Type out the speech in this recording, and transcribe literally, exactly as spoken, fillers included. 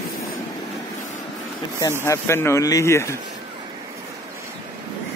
It can happen only here.